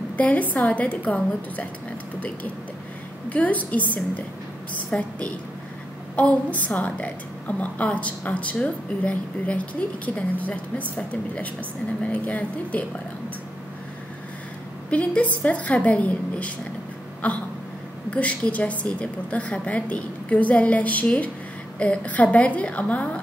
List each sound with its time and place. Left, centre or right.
0.2 s a woman's voice: left
3.3 s a woman's voice: left
6.1 s a woman's voice: left
14.9 s a woman's voice: centre